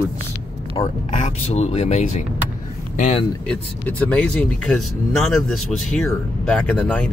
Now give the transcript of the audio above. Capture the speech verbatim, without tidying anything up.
Are absolutely amazing. And it's, it's amazing because none of this was here back in the nineties.